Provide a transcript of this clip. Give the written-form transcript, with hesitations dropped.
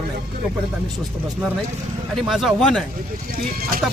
नाही तोपर्यंत आम्ही स्वस्थ बसणार नाही. आणि माझं आव्हान आहे की आता.